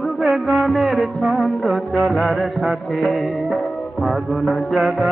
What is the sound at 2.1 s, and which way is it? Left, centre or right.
Music, centre.